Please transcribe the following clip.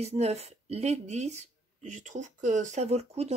19 les 10, je trouve que ça vaut le coup.